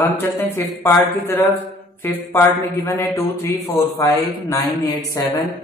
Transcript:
हम चलते हैं फिफ्थ पार्ट की तरफ। फिफ्थ पार्ट में गिवन है 2 3 4 5 9 8 7।